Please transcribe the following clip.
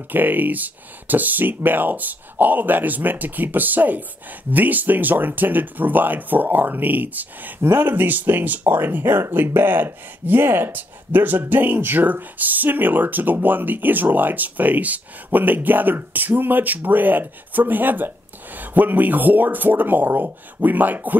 401ks to seat belts. All of that is meant to keep us safe. These things are intended to provide for our needs. None of these things are inherently bad, yet there's a danger similar to the one the Israelites faced when they gathered too much bread from heaven. When we hoard for tomorrow, we might